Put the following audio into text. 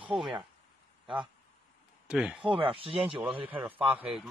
后面啊，对，后面时间久了它就开始发黑。